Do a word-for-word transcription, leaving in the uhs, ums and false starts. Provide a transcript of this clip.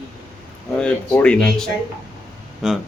હવે ફોડી નાખશે. હા.